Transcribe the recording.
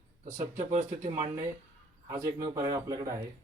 तर सत्य परिस्थिती मांडणे हाच एकमेव पर्याय आपल्याकडे आहे.